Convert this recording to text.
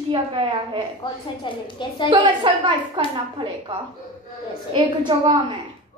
दिया गया है। कौन सा चैलेंज? कैसा? तुम्हें सरवाइव करना पड़ेगा एक जगह में।